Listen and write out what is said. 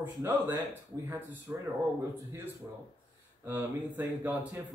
To know that, we have to surrender our will to His will. Many things God intended.